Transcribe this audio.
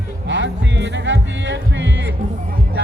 R4 นะครับ DSP.